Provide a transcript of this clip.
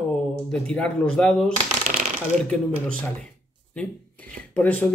O de tirar los dados a ver qué número sale, ¿eh? Por eso.